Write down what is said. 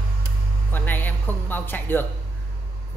Con này em không bao chạy được.